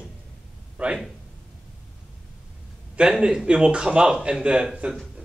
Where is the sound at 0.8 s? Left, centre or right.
Right.